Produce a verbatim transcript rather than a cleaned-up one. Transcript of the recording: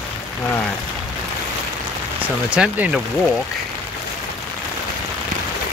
Alright. So I'm attempting to walk.